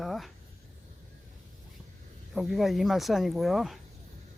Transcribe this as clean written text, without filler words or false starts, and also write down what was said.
여기가 이말산이고요.